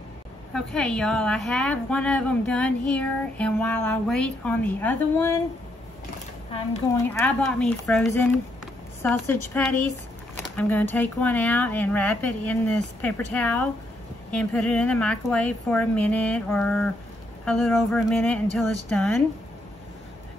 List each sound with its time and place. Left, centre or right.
0.5 s a woman's voice: centre
7.0 s a woman's voice: centre